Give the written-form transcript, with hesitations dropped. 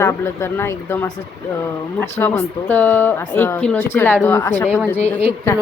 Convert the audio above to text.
दाबलं तर ना एकदम असं मुटका बनतो. मस्त 1 किलोचे लाडू मी केले, म्हणजे 1 किलो.